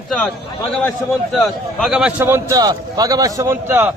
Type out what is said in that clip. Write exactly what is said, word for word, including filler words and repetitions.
পঞ্চাশ, বাঘা বাইশশো পঞ্চাশ, বাঘা বাইশশো পঞ্চাশ, বাঘা বাইশশো পঞ্চাশ।